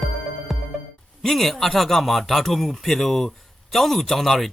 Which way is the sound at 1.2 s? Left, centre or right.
Centre.